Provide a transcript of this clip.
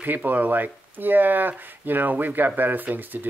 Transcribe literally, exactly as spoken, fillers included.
People are like, yeah, you know, we've got better things to do.